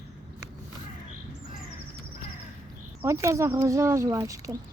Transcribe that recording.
От я загрузила жвачки.